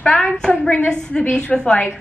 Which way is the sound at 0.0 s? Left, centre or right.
Centre.